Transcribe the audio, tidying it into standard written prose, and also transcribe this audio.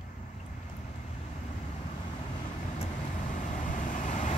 (no speech)